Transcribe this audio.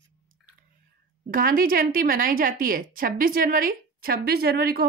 गांधी जयंती मनाई जाती है 26 जनवरी। 26 जनवरी को।